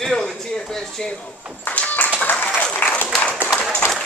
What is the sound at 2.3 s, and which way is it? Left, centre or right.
Applause, left.